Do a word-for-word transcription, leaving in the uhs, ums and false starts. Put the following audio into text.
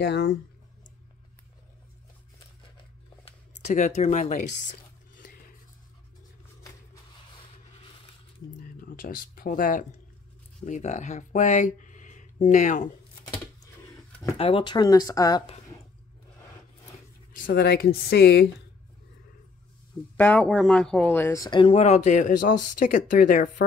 Down to go through my lace. And then I'll just pull that, leave that halfway. Now, I will turn this up so that I can see about where my hole is. And what I'll do is I'll stick it through there first.